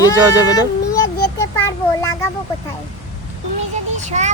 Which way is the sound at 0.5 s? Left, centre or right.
Centre.